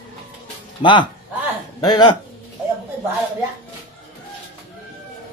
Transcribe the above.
Ma! Dali na. Ay, bahala ka diya.